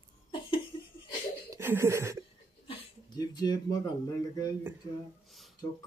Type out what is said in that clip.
जिब जेब में घालण लगे, चौका।